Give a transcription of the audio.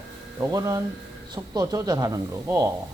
요거는 속도 조절하는 거고.